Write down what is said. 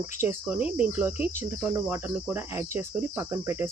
Mix చేసుకొని దీంట్లోకి చింతపండు వాటర్ని కూడా యాడ్ చేసుకొని పక్కన పెట్టేసుకోవాలి.